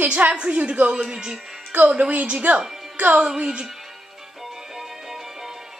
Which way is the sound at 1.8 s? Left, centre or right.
Right.